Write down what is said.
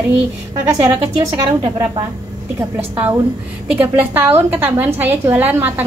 Dari kakak Zahra kecil sekarang udah berapa? 13 tahun. 13 tahun ketambahan saya jualan matang.